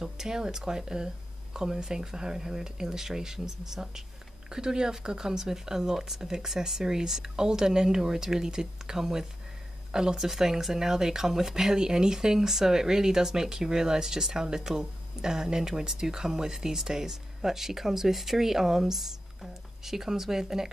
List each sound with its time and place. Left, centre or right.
0.0 s speech: centre